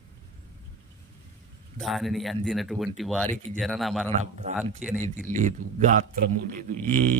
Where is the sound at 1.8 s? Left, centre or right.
Centre.